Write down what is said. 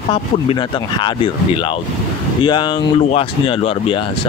Apapun binatang hadir di laut yang luasnya luar biasa.